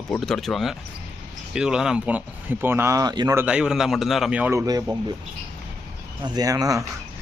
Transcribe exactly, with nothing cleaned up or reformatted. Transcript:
போட்டு தொடச்சிருவாங்க. இதுக்குள்ளே தான் நம்ம போகணும். இப்போது நான் என்னோடய தயவு இருந்தால் மட்டும்தான் ரம்யாவால் உள்ளே போக முடியும். அது ஏன்னா.